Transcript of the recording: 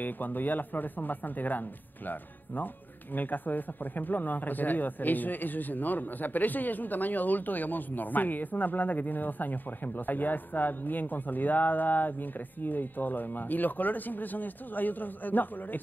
Cuando ya las flores son bastante grandes. Claro. ¿No? En el caso de esas, por ejemplo, no han requerido hacer Eso es enorme. O sea, pero eso ya es un tamaño adulto, digamos, normal. Sí, es una planta que tiene 2 años, por ejemplo. O sea, ya está bien consolidada, bien crecida y todo lo demás. ¿Y los colores siempre son estos? ¿Hay otros colores?